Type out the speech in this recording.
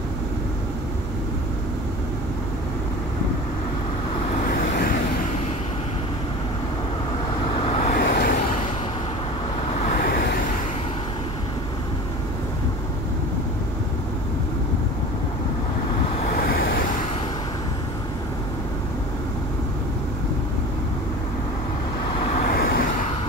(no speech)